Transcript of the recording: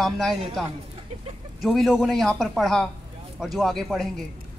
कामनाएं देता हूँ। जो भी लोगों ने यहाँ पर पढ़ा और जो आगे पढ़ेंगे।